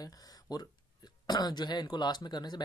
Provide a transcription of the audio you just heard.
और जो है इनको लास्ट में करने से।